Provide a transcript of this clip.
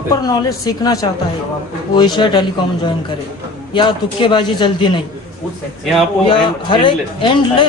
Proper knowledge सीखना चाहता है वो Asia telecom join करे, या तुक्केबाजी जल्दी नहीं। यहाँ या हर एक एंडलेस।